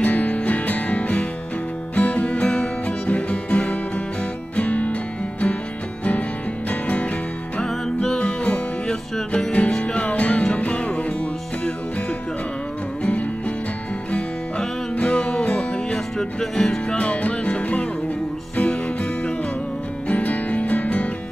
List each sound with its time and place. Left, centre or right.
0.0 s music: left
6.7 s music: left
7.6 s music: centre
13.0 s music: left
15.0 s music: left
16.2 s music: centre
16.9 s music: left
20.1 s music: left